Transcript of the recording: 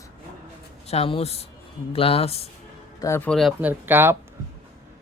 চামচ, গ্লাস, তারপরে আপনার কাপ।